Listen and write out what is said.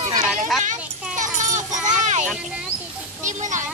เด็กชายเลยครับ เด็กชายอภิวัฒน์ ดีมือหน่อย